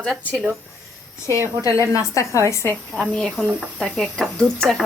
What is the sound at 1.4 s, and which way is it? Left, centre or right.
A woman's voice, left.